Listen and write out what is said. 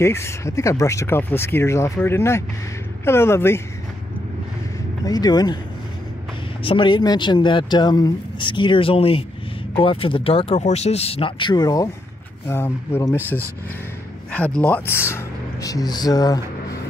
Case. I think I brushed a couple of skeeters off her, didn't I? Hello, lovely. How you doing? Somebody had mentioned that skeeters only go after the darker horses. Not true at all. Little Miss has had lots. She's